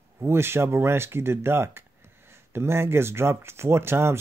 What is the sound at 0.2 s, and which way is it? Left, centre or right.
Speech, right.